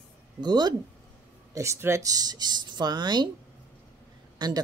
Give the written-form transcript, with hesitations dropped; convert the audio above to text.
Good. The stretch is fine. And the